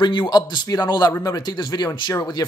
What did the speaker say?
Bring you up to speed on all that. Remember to take this video and share it with your